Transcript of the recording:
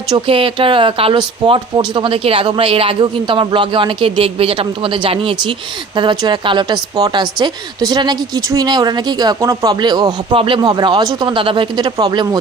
চোখে একটা কালো স্পট পড়ছে। তোমরা এর আগেও কিন্তু আমার ব্লগে অনেকে দেখবে, যেটা আমি তোমাদের জানিয়েছি, দাদাভাই চোখে কালো একটা স্পট আসছে। তো সেটা নাকি কিছুই নয়, ওটা নাকি কোনো প্রবলেম হবে না। অথচ তোমার দাদাভাইয়ের কিন্তু একটা প্রবলেম।